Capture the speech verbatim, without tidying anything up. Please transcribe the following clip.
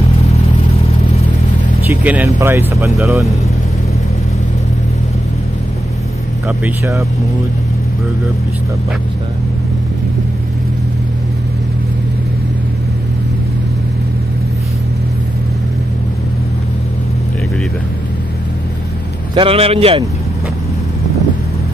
Chicken and fries sa Bandaron. Coffee shop, Mood, Burger, Pista, Pasta. Ayan ko dito. Sir, ano meron dyan?